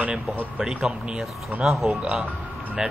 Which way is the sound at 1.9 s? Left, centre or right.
Right.